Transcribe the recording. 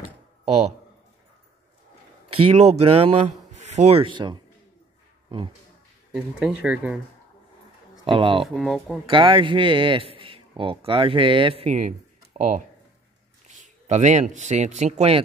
Ó. Quilograma força. Ó. Eles não estão enxergando. Olha lá, ó. KGF. Ó, KGF, ó. Tá vendo? 150.